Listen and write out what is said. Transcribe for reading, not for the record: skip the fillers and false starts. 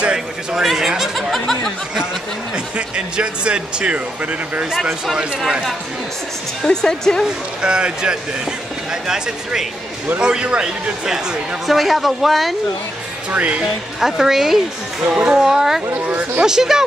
Which is all I asked for. And Jet said two, but in a very specialized way. Who said two? Jet did. I said three. Oh, you're right. You did say three. Never So we have a 1, 3. A 3, 4. Well, she got